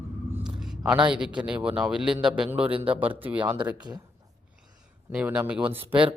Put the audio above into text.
ಅಣ್ಣ, ಇದಕ್ಕೆ ನೀವು, ನಾವು ಇಲ್ಲಿಂದ ಬೆಂಗಳೂರಿಂದ ಬರ್ತೀವಿ ಆಂಧ್ರಕ್ಕೆ, ನೀವು ನಮಗೆ ಒಂದು ಸ್ಪೇರ್.